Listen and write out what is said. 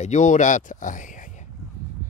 Egy órát. Ajjaj.